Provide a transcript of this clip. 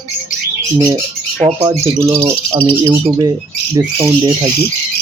Offer যেগুলো আমি ইউটিউবে ডিসকাউন্ট দিয়ে থাকি।